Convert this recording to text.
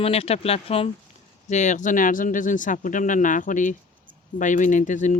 এমন একটা প্ল্যাটফর্ম যে একজনে আরেকজনের যদি সাপোর্ট আমরা না করি, ভাই বইনাইন্তে যদি।